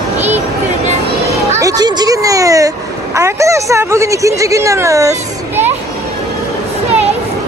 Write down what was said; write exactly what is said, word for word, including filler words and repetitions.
İlk günü. İkinci günü. Arkadaşlar, bugün ikinci günümüz. De şey.